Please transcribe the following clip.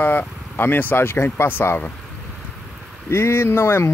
a mensagem que a gente passava. E não é